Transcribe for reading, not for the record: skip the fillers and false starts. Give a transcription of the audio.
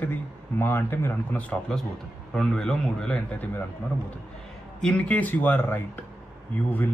ఇది మా అంటే మీరు అనుకున్న స్టాప్ లాస్ పోతుంది, 2000 3000 ఎంతైతే మీరు అనుకున్నారో పోతుంది. In case you are right, you will.